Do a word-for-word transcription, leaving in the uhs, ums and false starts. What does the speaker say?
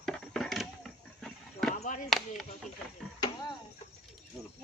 আবার এসবে কাকির কাছে।